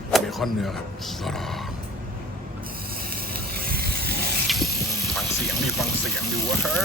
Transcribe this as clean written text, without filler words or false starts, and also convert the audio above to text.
เบคอนเนื้อครับสลา ฟังเสียงดิฟังเสียงดูว่า